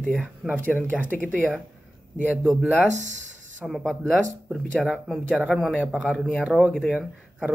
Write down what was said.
Ya. Penafsiran kiastik itu ya di ayat 12 sama 14 membicarakan mengenai apa karunia roh gitu kan.